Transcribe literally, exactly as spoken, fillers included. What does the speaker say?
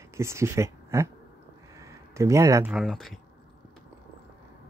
Qu'est-ce que tu fais, hein? T'es bien là devant l'entrée.